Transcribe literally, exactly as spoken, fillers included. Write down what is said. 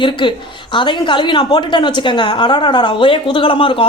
இருக்குது. அதையும் கழுவி நான் போட்டுட்டேன்னு வச்சுக்கோங்க, அடாடாடாடா ஒரே குதூகலமாக இருக்கும்.